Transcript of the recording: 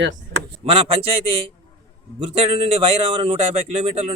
మన పంచాయతీ గుర్తేడు నుండి వైరామవరం 150 కిలోమీటర్లు.